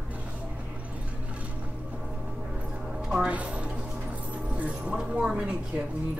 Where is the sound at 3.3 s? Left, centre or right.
Right.